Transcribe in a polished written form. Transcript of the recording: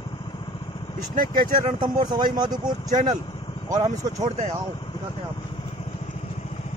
Snake catcher Ranthambore Sawai Madhopur channel, और हम इसको छोड़ते हैं। आओ दिखाते हैं आपको।